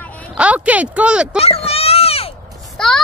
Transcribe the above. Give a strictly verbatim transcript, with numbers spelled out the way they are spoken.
Okay, go. Go. Stop.